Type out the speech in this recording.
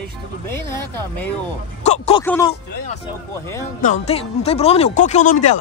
Tudo bem, né? Tá meio... Qual que é o nome? Estranho, ela saiu correndo. Não, não tem problema nenhum. Qual que é o nome dela?